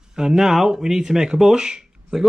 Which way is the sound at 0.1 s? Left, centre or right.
Centre.